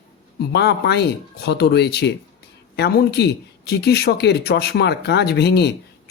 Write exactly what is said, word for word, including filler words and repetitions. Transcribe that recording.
বাঁ পায়ে ক্ষত রয়েছে। এমনকি চিকিৎসকের চশমার কাঁচ ভেঙে।